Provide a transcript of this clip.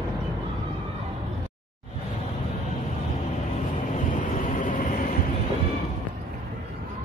(no speech)